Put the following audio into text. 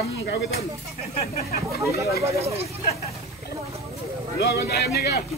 Kau gitu. Lu untuk ayamnya ke?